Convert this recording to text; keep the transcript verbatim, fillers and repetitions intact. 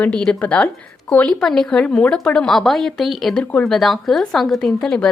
வேண்டியிருப்பதால் கோழிப்பண்ணைகள் மூடப்படும் அபாயத்தை எதிர்கொள்வதாக சங்கத்தின் தலைவர்.